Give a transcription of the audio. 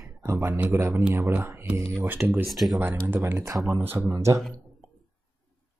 भन्ने कुरा पनि यहाँबाट होस्टिङको हिस्ट्रीको बारेमा पनि तपाईँहरूले थाहा पाउन सक्नुहुन्छ।